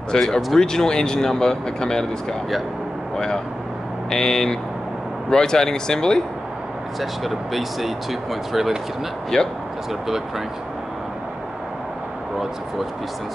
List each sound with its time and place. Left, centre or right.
0.1 s speech: centre
4.1 s speech: centre
7.0 s speech: centre
9.3 s speech: centre